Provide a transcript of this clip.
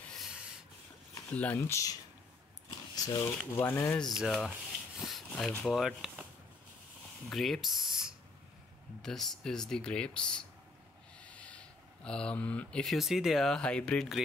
Lunch. So one is I bought grapes. This is the grapes. If you see, they are hybrid grapes.